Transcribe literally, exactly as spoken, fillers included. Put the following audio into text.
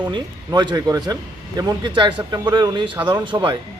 উনি নয় ছয় করেছেন। এমনকি চার সেপ্টেম্বরের উনি সাধারণ সভায়।